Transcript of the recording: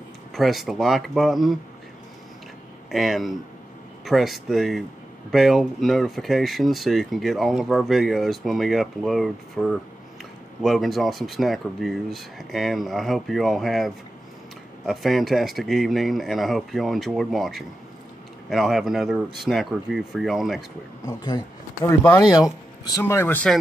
Press the like button and press the bell notification so you can get all of our videos when we upload for Logan's Awesome Snack Reviews. And I hope you all have a fantastic evening, and I hope you all enjoyed watching. And I'll have another snack review for y'all next week. Okay. Everybody, somebody was saying